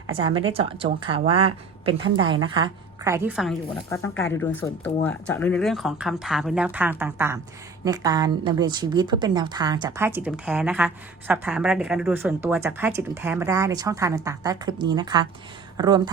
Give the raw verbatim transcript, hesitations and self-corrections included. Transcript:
อาจารย์ไม่ได้เจาะจงค่ะว่าเป็นท่านใดนะคะ ใครที่ฟังอยู่แล้วก็ต้องการดูดวงส่วนตัวเจาะลึกในเรื่องของคำถามหรือแนวทางต่างๆ ในการดำเนินชีวิตเพื่อเป็นแนวทางจากไพ่จิตเดิมแท้นะคะ สอบถามรายละเอียดการดูดวงส่วนตัวจากไพ่จิตเดิมแท้มาได้ในช่องทางต่างๆใต้คลิปนี้นะคะ รวม